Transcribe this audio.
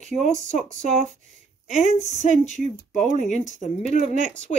your socks off and send you bowling into the middle of next week.